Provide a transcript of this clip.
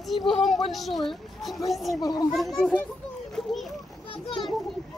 Спасибо вам большое. Спасибо вам большое.